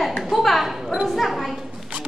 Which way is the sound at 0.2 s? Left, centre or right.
Centre.